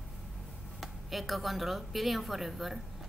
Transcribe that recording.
Ke control, pilih yang forever.